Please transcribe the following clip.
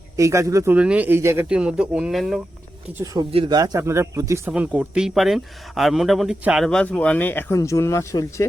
এই গাছগুলো তুলে নিয়ে এই জায়গাটির মধ্যে অন্যান্য কিছু সবজির গাছ আপনারা প্রতিস্থাপন করতেই পারেন। আর মোটামুটি 4 মাস, মানে এখন জুন মাস চলছে।